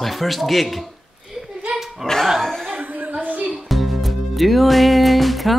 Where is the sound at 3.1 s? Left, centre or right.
Right.